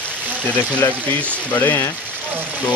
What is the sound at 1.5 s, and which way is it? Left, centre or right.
Speech, left.